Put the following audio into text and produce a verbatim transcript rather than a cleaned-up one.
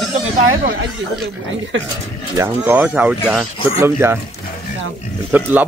Cho người ta hết rồi, anh chỉ có người anh. Dạ không có sao cha, thích lắm cha. Sao? Thích lắm.